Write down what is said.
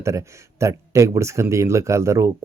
ತಟ್ಟೆಗೆ ಬಿಡಿಸ್ಕೊಂಡು ಹಿಂದ್ಲ ಕಾಲದವರು.